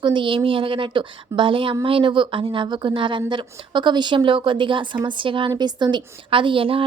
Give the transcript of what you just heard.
ఏమీ ఎరగనట్టు. భలే అమ్మాయి నువ్వు అని నవ్వుకున్నారు అందరూ. ఒక విషయంలో కొద్దిగా సమస్యగా అనిపిస్తుంది. అది ఎలా?